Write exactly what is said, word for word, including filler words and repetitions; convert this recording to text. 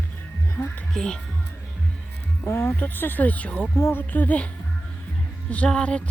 Ось такий. О, тут шашличок можуть люди жарити.